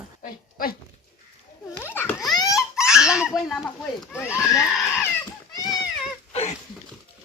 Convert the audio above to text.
Woi, woi. Pulang, woi, nama, woi, woi, ya.